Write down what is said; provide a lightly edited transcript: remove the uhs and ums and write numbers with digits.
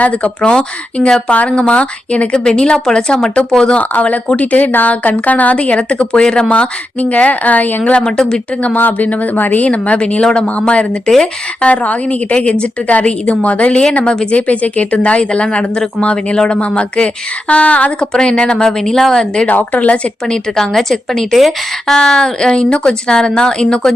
அதுக்கப்புறம் இங்கே பாருங்கம்மா, எனக்கு வெண்ணிலா பொழைச்சா மட்டும் போதும், அவளை கூட்டிட்டு நான் கண்காணாத இடத்துக்கு போயிடுறேம்மா, நீங்கள் எங்களை மட்டும் விட்டுருங்கம்மா அப்படின்ற மாதிரி நம்ம வெண்ணிலாவோட மாமா இருந்துட்டு ராகினி கிட்டே கெஞ்சிட்டு இருக்காரு. இது முதல்லயே நம்ம விஜய் பேச்சை கேட்டிருந்தா இதெல்லாம் நடந்திருக்குமா வெண்ணிலாவோட மாமாக்கு? அதுக்கப்புறம் என்ன, நம்ம வெண்ணிலா வந்து டாக்டர்லாம் செக் பண்ணிட்டு இருக்காங்க. செக் பண்ணிட்டு இன்னும் கொஞ்ச நேரம் தான், இன்னும் கொஞ்சம்.